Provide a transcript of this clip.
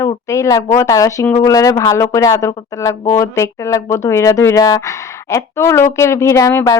উঠতেই লাগবো, তারা সিংহগুলোরে ভালো করে আদর করতে লাগবো, দেখতে লাগবো ধইরা ধইরা। এত লোকের ভিড় আমি।